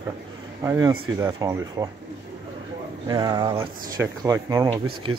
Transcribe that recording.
I didn't see that one before. Yeah, let's check like normal biscuits.